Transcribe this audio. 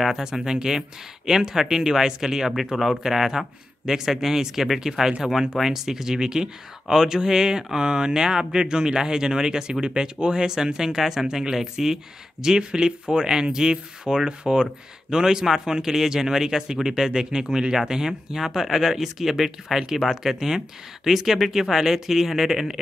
था सैमसंग के M13 device के लिए update roll out कराया था। देख सकते हैं इसकी अपडेट की फाइल था 1.6 GB की। और जो है नया अपडेट जो मिला है जनवरी का सिक्योरिटी पैच वो है सैमसंग का, Samsung Galaxy Z Flip 4 and Z Fold 4 दोनों स्मार्टफोन के लिए जनवरी का सिक्योरिटी पैच देखने को मिल जाते हैं। यहाँ पर अगर इसकी अपडेट की फाइल की बात करते हैं तो इसकी अपडेट की फाइल है 300।